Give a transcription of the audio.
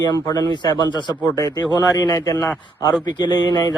फडणवीस साहेबांचा सपोर्ट आहे, ते होणारही नाही, त्यांना आरोपी केलेही नाही.